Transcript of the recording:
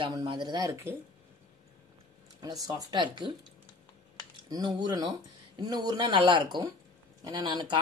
ஜாமுன் மாதிரி தான் இருக்குது. நல்லா சாஃப்டாக இருக்குது. இன்னும் ஊறணும். இன்னும் ஊறினா நல்லாயிருக்கும். ஏன்னா நான்.